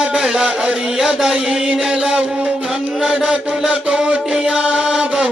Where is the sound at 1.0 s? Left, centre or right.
Centre.